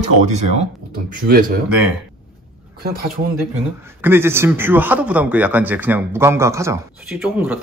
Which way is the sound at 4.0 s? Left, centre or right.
Centre.